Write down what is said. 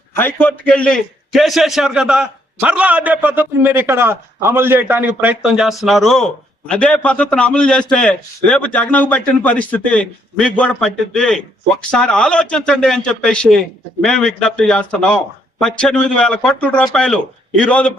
హైకోర్టుకి వెళ్ళి కేసేశారు కదా, మరలా అదే పద్ధతిని మీరు ఇక్కడ అమలు చేయడానికి ప్రయత్నం చేస్తున్నారు. అదే పద్ధతిని అమలు చేస్తే రేపు జగన్కు పట్టిన పరిస్థితి మీకు కూడా పట్టిద్ది. ఒకసారి ఆలోచించండి అని చెప్పేసి మేము విజ్ఞప్తి చేస్తున్నాం. 18,000 కోట్ల రూపాయలు ఈ రోజు.